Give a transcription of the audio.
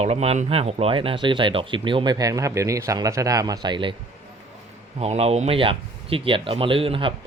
ประมาณ500-600นะซื้อใส่ดอก10 นิ้วไม่แพงนะครับ เดี๋ยวนี้สั่งลาซาด้ามาใส่เลย ของเราไม่อยากขี้เกียจเอามาลื้อนะครับ